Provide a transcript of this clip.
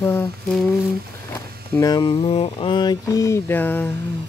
Phật. Nam mô A Di Đà.